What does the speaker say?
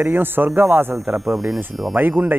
தெரியும் சொர்க்கவாசல் திறப்பு அப்படின்னு சொல்லுவோம். வைகுண்ட